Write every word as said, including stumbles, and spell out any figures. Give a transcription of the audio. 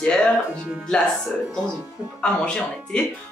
D'une glace dans une coupe à manger en été.